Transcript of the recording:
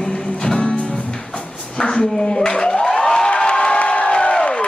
谢谢。